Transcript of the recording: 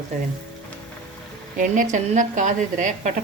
ಇದ್ದೀನಿ. ಎಣ್ಣೆ ಚೆನ್ನಾಗಿ ಕಾದಿದ್ರೆ ಪಟ.